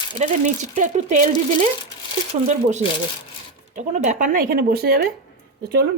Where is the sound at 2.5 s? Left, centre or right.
Right.